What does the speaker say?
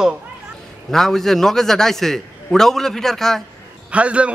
না, ওই যে নগে যা ডাইছে ওটাও বলে ফিটার খায়। ফাজলাম।